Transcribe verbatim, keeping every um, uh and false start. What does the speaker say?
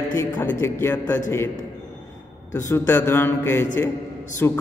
ખાલી જગ્યા તજયેત. તો શું તજવાનું કહે છે? સુખ.